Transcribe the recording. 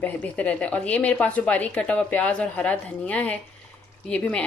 बेहतर रहता है। और ये मेरे पास जो बारीक कटा हुआ प्याज और हरा धनिया है, ये भी मैं।